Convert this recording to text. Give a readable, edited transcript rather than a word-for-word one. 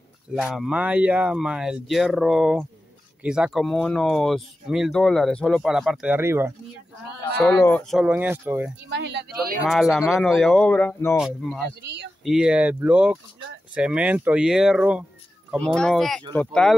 La malla más el hierro, quizás como unos $1000 solo para la parte de arriba. Solo en esto, Más el ladrillo. Más la mano de obra, no, es más. Y el block, cemento, hierro, como unos total.